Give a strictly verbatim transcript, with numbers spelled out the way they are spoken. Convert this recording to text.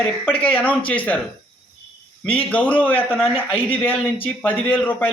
ఇప్పటికే అనౌన్స్ చేశారు, మీ గౌరవ వేతనాన్ని ఐదు వేల నుంచి పదివేల రూపాయలు.